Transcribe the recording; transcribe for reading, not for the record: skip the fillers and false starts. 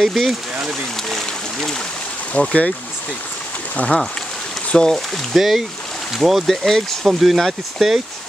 Baby? The alevin, the little one. Okay. From the States. So they brought the eggs from the United States.